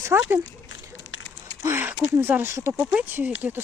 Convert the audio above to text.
З хати. Ой, купимо зараз що то попити, яке то.